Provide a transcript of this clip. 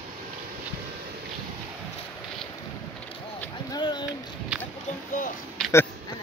I'm here in Capablanca.